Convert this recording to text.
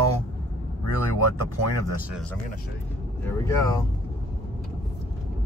Really what the point of this is. I'm gonna show you. There we go.